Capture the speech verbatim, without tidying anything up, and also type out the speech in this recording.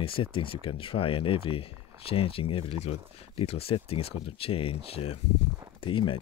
Settings you can try, and every changing every little little setting is going to change uh, the image.